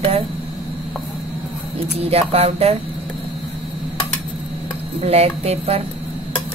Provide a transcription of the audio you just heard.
जीरा powder, black pepper.